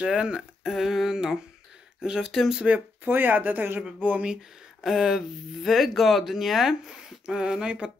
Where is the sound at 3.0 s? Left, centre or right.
Right.